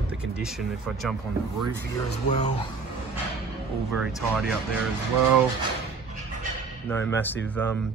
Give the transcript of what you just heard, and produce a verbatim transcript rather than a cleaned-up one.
The condition, if I jump on the roof here as well, all very tidy up there as well. No massive um,